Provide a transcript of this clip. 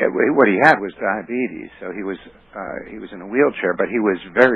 What he had was diabetes, so he was in a wheelchair, but he was very